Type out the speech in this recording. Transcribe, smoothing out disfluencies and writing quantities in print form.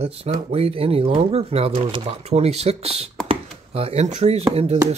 Let's not wait any longer. Now there was about 26 entries into this.